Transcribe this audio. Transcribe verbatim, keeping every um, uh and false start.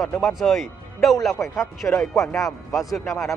Giọt nước mắt rơi, đâu là khoảnh khắc chờ đợi Quảng Nam và Dược Nam Hà Nam.